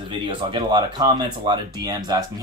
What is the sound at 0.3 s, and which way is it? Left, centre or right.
Speech, centre.